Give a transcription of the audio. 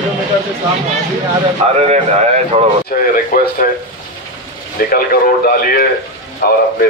अरे नहीं, आया है थोड़ा बहुत रिक्वेस्ट है, निकल कर वोट डालिए और अपने।